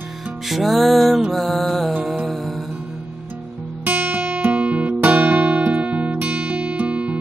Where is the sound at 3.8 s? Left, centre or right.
Right.